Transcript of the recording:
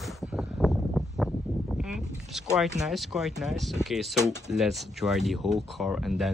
It's quite nice, quite nice. Okay, so let's dry the whole car and then